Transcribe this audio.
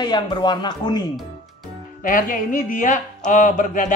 Yang berwarna kuning. Lehernya ini dia bergradasi.